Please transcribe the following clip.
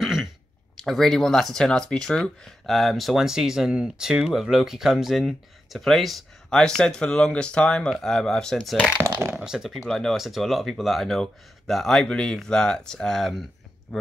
I really want that to turn out to be true. So when season 2 of Loki comes in to place, I've said for the longest time, I've said to people I know, I said to a lot of people that I know, that I believe that